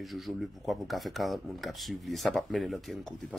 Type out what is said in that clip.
Jojo le poukwa pou l ka fè 40 moun k ap swiv li. E sa p ap mennen l okenn kote.